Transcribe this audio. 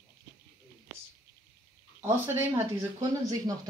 Außerdem hat diese Kundin sich noch